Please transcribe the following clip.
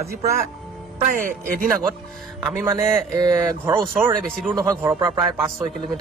আজিৰ পৰা প্ৰায় এদিন আগত আমি মানে ঘৰৰ ওচৰৰে, বেছি দূৰ নহয়, ঘৰৰ পৰা প্ৰায় 5-6 কিলোমিটাৰ।